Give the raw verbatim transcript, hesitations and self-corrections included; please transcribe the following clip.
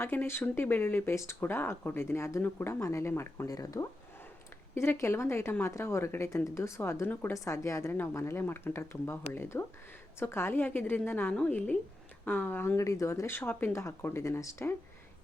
ಹಾಗೆಯೇ ಶುಂಠಿ ಬೆಳ್ಳುಳ್ಳಿ ಪೇಸ್ಟ್ ಕೂಡ ಹಾಕ್ಕೊಂಡಿದ್ದೀನಿ, ಅದನ್ನು ಕೂಡ ಮನೇಲೇ ಮಾಡ್ಕೊಂಡಿರೋದು. ಇದರ ಕೆಲವೊಂದು ಐಟಮ್ ಮಾತ್ರ ಹೊರಗಡೆ ತಂದಿದ್ದು. ಸೊ ಅದನ್ನು ಕೂಡ ಸಾಧ್ಯ ಆದರೆ ನಾವು ಮನೇಲೇ ಮಾಡ್ಕೊಂಡ್ರೆ ತುಂಬ ಒಳ್ಳೆಯದು. ಸೊ ಖಾಲಿಯಾಗಿದ್ದರಿಂದ ನಾನು ಇಲ್ಲಿ ಅಂಗಡಿದು ಅಂದರೆ ಶಾಪಿಂದ ಹಾಕ್ಕೊಂಡಿದ್ದೇನೆ ಅಷ್ಟೇ.